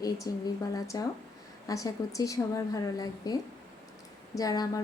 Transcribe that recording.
এই চিংড়ির বালাচাও। আশা করছি সবার ভালো লাগবে। যারা আমার